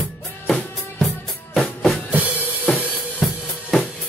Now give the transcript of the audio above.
(no speech)